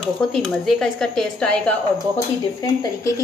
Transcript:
बहुत ही मज़े का इसका टेस्ट आएगा और बहुत ही डिफरेंट तरीके की।